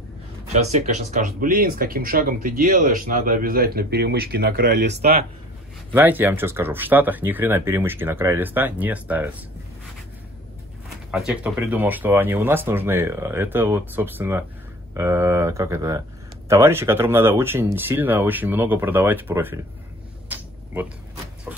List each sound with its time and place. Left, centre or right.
0.5 s speech: centre
5.9 s speech: centre
11.1 s speech: centre
21.5 s a sound: centre